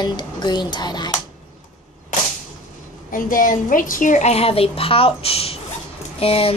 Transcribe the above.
Green tie-dye. And then right here I have a pouch, and